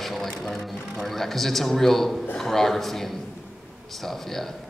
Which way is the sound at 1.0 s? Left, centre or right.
Centre.